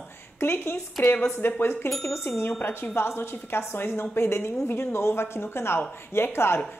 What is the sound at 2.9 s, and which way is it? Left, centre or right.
A woman's voice, left.